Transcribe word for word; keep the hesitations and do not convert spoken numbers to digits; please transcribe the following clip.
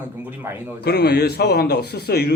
물이 많이 나오잖아요. 그러면 얘 샤워한다고 스스 이루.